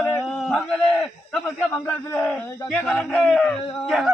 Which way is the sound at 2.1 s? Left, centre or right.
Centre.